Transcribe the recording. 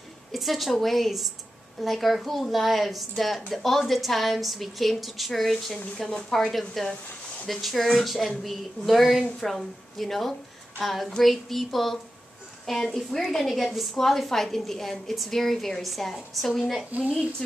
It's such a waste. Like our whole lives, all the times we came to church and become a part of the church, and we learn from, great people. And if we're going to get disqualified in the end, it's very, very sad. So we need to